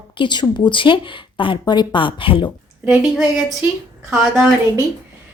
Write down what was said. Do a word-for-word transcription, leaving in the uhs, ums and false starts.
কিছু বুঝে তারপরে পা ফেলো। রেডি হয়ে গেছি, খাওয়া দাওয়া রেডি।